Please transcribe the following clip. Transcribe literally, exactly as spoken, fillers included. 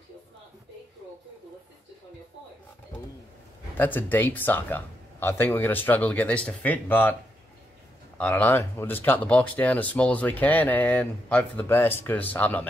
That's a deep sucker. I think we're gonna struggle to get this to fit, but I don't know. We'll just cut the box down as small as we can and hope for the best, 'cause I'm not